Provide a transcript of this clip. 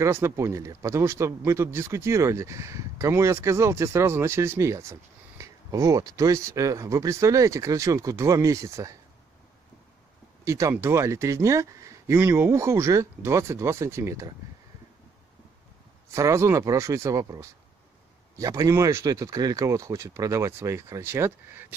Прекрасно поняли, потому что мы тут дискутировали. Кому я сказал, те сразу начали смеяться. Вот, то есть, вы представляете, крольчонку 2 месяца и там 2 или 3 дня, и у него ухо уже 22 сантиметра. Сразу напрашивается вопрос. Я понимаю, что этот кроликовод хочет продавать своих крольчат.